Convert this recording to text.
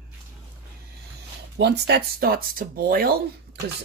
Once that starts to boil, because